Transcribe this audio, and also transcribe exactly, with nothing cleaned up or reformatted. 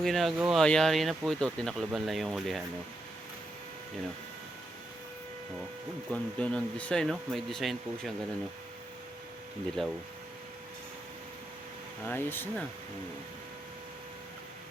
Ginagawa, yari na po ito. Tinakloban lang yung hulihan, no. Yun, oh. Oh, oh, ganda ng design, no. May design po siyang gano'n, no. Dilaw. Ayos na. Oh.